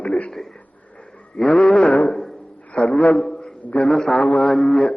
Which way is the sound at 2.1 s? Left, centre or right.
Centre.